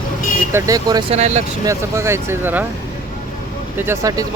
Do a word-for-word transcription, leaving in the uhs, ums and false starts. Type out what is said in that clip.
इथं डेकोरेशन आहे लक्ष्मीचं, बघायचंय जरा, त्याच्यासाठीच.